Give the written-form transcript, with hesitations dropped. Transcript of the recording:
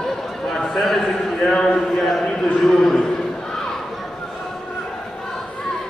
Marcelo Ezequiel e Arlindo Júnior.